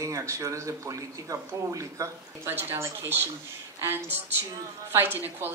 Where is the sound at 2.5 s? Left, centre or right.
Right.